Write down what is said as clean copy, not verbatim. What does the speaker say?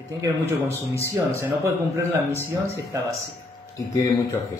Tiene que ver mucho con su misión, o sea, no puede cumplir la misión si está vacío. Y tiene muchos.